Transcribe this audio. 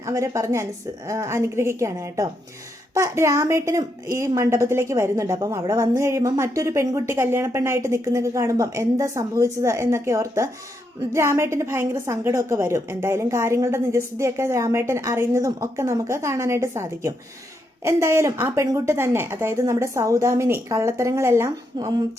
അവരെ പറഞ്ഞ് അനുഗ്രഹിക്കുകയാണ് കേട്ടോ. അപ്പം രാമേട്ടനും ഈ മണ്ഡപത്തിലേക്ക് വരുന്നുണ്ട്. അപ്പം അവിടെ വന്നു കഴിയുമ്പം മറ്റൊരു പെൺകുട്ടി കല്യാണ പെണ്ണായിട്ട് നിൽക്കുന്നൊക്കെ കാണുമ്പം എന്താ സംഭവിച്ചത് എന്നൊക്കെ ഓർത്ത് രാമേട്ടന് ഭയങ്കര സങ്കടമൊക്കെ വരും. എന്തായാലും കാര്യങ്ങളുടെ നിജസ്ഥിതിയൊക്കെ രാമേട്ടൻ അറിയുന്നതും ഒക്കെ നമുക്ക് കാണാനായിട്ട് സാധിക്കും. എന്തായാലും ആ പെൺകുട്ടി തന്നെ, അതായത് നമ്മുടെ സൗദാമിനി, കള്ളത്തരങ്ങളെല്ലാം